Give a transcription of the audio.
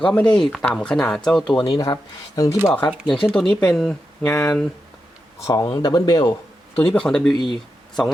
ก็ไม่ได้ต่ำขนาดเจ้าตัวนี้นะครับ อย่างที่บอกครับ อย่างเช่นตัวนี้เป็นงาน ของ Double Bell ตัวนี้เป็นของ WE สอง